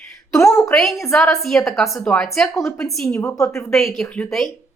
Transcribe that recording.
Тому в Україні зараз є така ситуація, коли пенсійні виплати в деяких людей